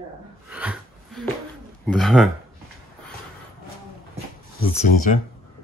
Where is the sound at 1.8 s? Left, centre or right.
Centre.